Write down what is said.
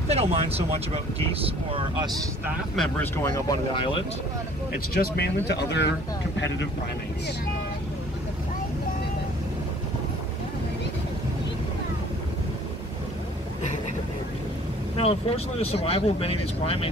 They don't mind so much about geese or us staff members going up onto the island. It's just mainly to other competitive primates. Now, unfortunately, the survival of many of these primates